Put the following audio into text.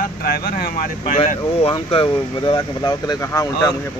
Driver हैं हमारे pilot. वो हमका वो मतलब कहाँ उल्टा मुझे।